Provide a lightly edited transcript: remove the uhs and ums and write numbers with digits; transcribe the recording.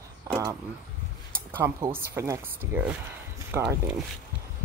Compost for next year garden.